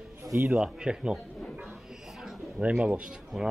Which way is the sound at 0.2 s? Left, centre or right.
Right.